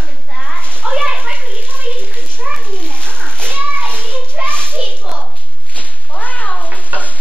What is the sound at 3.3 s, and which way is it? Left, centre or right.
Children playing, left.